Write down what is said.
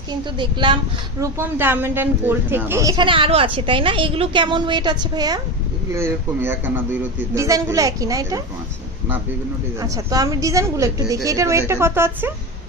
কিন্তু দেখলাম Rupam diamond and gold থেকে। এখানে আরো আছে তাই না? এগুলো কেমন ওয়েট আছে ভাইয়া? এগুলো এরকমই 1 আনা 2 রতি। ডিজাইনগুলো একই না এটা? না, বিভিন্ন ডিজাইন। আচ্ছা, তো আমি ডিজাইনগুলো একটু দেখি। এটার ওয়েটটা কত আছে?